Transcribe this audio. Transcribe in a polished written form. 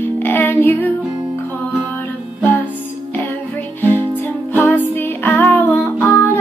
And you caught a bus every 10 past the hour on.